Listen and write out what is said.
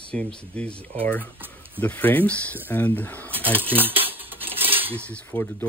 Seems these are the frames, and I think this is for the door.